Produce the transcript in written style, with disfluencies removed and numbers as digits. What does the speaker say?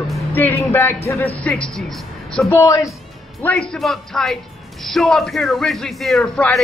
Dating back to the 60s. So boys, lace them up tight, show up here to Ridglea Theater Friday.